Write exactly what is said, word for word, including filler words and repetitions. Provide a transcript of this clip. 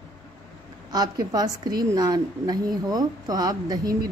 आपके पास क्रीम ना नहीं हो तो आप दही भी।